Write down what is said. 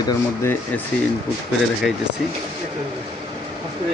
এটার মধ্যে AC input করে দেখাইতেছি।